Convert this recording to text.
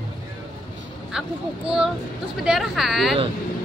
Aku pukul, terus berdarah kan? Iya.